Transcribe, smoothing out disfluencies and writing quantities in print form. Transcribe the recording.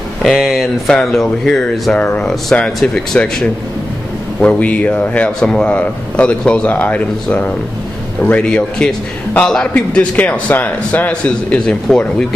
And finally over here is our scientific section where we have some of our other closeout items, the radio kits. A lot of people discount science. Science is important. We've